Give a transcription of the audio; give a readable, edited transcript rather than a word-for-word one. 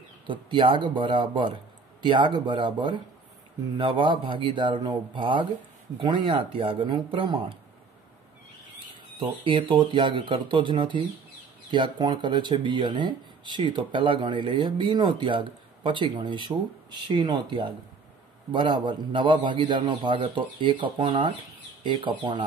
તો ત્યાગ બરાબર નવા ભાગીદારનો ભાગ ગુણ્યા ત્યાગનું પ્રમાણ. તો એ તો ત્યાગ કરતો જ નથી. ત્યાગ કોણ કરે છે? બી અને સી. તો પહેલા ગણી લઈએ બીનો ત્યાગ, પછી ગણીશું સીનો ત્યાગ. બરાબર નવા ભાગીદારનો ભાગ હતો 1/8, 1.